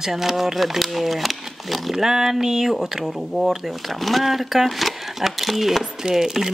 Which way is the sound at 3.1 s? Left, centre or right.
Centre.